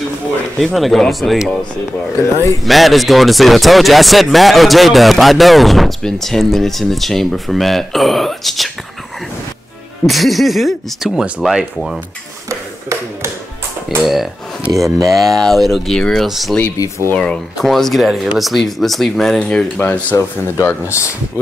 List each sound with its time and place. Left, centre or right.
0.7 s speech: centre
2.2 s speech: left
2.6 s speech: centre
10.0 s speech: centre
13.8 s speech: centre
14.7 s speech: right
15.0 s speech: centre
17.1 s speech: centre
17.6 s speech: centre